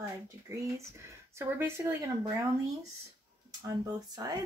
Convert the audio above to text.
Degrees. So we're basically going to brown these on both sides.